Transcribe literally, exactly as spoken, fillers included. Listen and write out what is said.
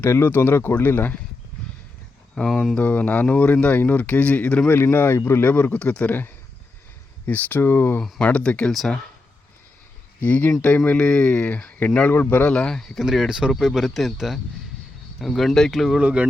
ಎಲ್ಲೂ ತೊಂದರೆ ಕೊಡಲಿಲ್ಲ. ಒಂದು ನಾನ್ನೂರಿಂದ ಐನೂರು ಕೆ ಜಿ ಇದ್ರ ಮೇಲೆ ಇನ್ನೂ ಇಬ್ಬರು ಲೇಬರ್ ಕೂತ್ಕೋತಾರೆ. ಇಷ್ಟು ಮಾಡುತ್ತೆ ಕೆಲಸ. ಈಗಿನ ಟೈಮಲ್ಲಿ ಹೆಣ್ಣಾಳುಗಳು ಬರೋಲ್ಲ, ಯಾಕಂದರೆ ಎರಡು ಸಾವಿರ ರೂಪಾಯಿ ಬರುತ್ತೆ ಅಂತ. ಗಂಡೈಕ್ಳುಗಳು ಗಂಡು.